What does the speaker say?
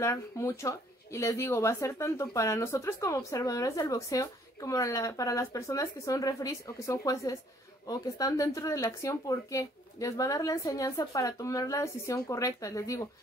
Mucho y les digo, va a ser tanto para nosotros como observadores del boxeo como para las personas que son referees o que son jueces o que están dentro de la acción, porque les va a dar la enseñanza para tomar la decisión correcta. Les digo,